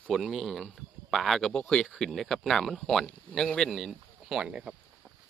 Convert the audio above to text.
ฝนมีอหยังปลาก็บ่เคยขึ้นนะครับน้ำมันห่อนยังเว้นนี่ห่อนนะครับ